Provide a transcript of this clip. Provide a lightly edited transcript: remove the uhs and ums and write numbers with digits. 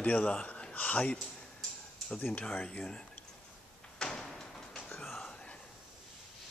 Idea of the height of the entire unit. God.